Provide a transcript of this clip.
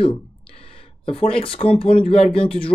For x component, we are going to draw.